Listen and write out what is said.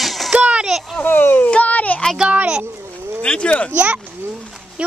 Got it! Oh. Got it! I got it. Did you? Yep.